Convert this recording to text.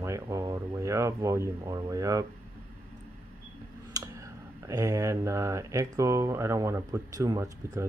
All the way up, volume all the way up. And echo, I don't want to put too much because